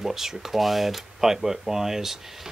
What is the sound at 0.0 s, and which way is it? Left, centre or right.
Speech, centre.